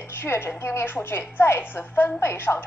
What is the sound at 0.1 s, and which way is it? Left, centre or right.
A woman's voice, left.